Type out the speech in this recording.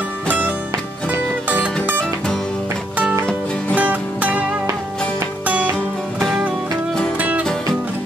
(no speech)